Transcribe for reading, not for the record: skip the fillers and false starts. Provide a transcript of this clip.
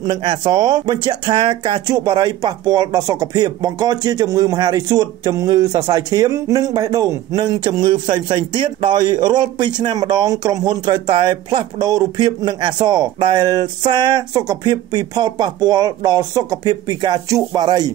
និងអក្សរបញ្ជាក់ថាការជក់បារីប៉ះពាល់ដល់សុខភាព បង្កជាជំងឺមហារីកសួត ជំងឺសរសៃឈាម និងបេះដូង និងជំងឺផ្សេងៗទៀត ដោយរាល់2ឆ្នាំម្ដងក្រុមហ៊ុនត្រូវតែផ្លាស់ប្ដូររូបភាពនិងអក្សរដែលសារសុខភាពពីផលប៉ះពាល់ដល់សុខភាពពីការជក់បារី។